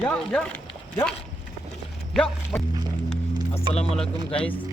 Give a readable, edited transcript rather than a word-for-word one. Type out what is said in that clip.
যা, যা, যা, যা। আসসালামু আলাইকুম গাইস।